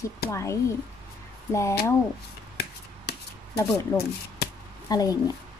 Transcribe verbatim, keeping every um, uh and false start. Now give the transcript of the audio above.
คิดไว้ แล้ว ระเบิดลง อะไรอย่างเงี้ย